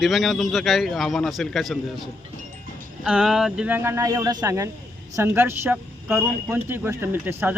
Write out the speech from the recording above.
दिव्यांगांना तुमचं काय आव्हान असेल, काय संदेश असेल? दिव्यांगांना एवढं सांगेन, संघर्ष करून कोणती गोष्ट मिळते.